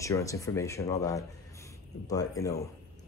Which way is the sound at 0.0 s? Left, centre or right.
Centre.